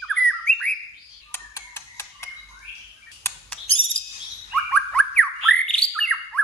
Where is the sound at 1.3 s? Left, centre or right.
Centre.